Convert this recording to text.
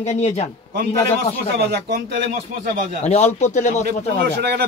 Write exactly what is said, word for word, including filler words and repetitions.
নিয়ে যান। কম তেলে মসমসা ভাজা, কম তেলে মসমসা ভাজা, মানে অল্প তেলে মসমসা ভাজা। পনেরোশো টাকাটা।